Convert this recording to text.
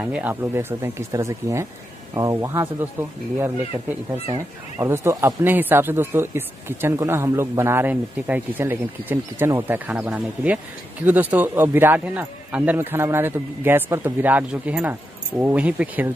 आप लोग देख सकते हैं किस तरह से किए हैं। और वहाँ से दोस्तों लेयर लेकर के इधर से हैं। और दोस्तों अपने हिसाब से दोस्तों इस किचन को ना हम लोग बना रहे हैं, मिट्टी का ही किचन, लेकिन किचन किचन होता है खाना बनाने के लिए, क्योंकि दोस्तों विराट है ना अंदर में खाना बना रहे तो गैस पर, तो विराट जो कि है ना वो वहीं पे खेल।